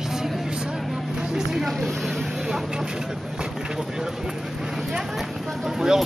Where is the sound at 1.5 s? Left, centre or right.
Centre.